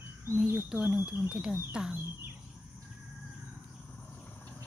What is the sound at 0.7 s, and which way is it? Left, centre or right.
Speech, centre.